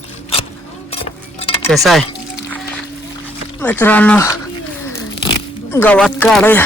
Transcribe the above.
कसं आहे मित्रांनो, गवात काढ.